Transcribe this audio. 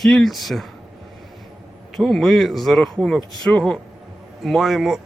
Кільця, то ми за рахунок цього маємо.